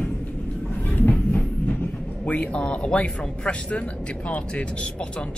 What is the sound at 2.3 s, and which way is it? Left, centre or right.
Speech, left.